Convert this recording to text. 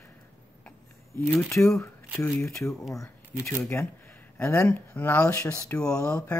U2, 2 U2, or U2 again. And then now let's just do a little pair.